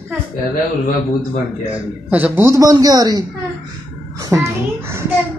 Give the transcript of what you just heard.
कह रहा है उर्वा भूत बन के आ रही है। अच्छा, भूत बन के आ रही। हाँ।